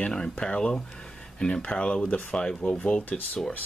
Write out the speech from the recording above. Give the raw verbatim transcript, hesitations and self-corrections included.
Are in parallel, and in parallel with the five volt voltage source.